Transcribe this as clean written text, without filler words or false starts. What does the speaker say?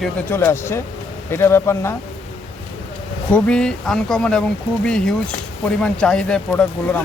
ভিডিওতে চলে আসছে, এটা ব্যাপার না। খুবই আনকমন এবং খুবই হিউজ পরিমাণ চাহিদা প্রোডাক্টগুলোর।